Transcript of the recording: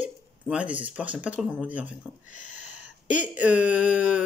Ouais, désespoir, j'aime pas trop le vendredi en fin de compte. Et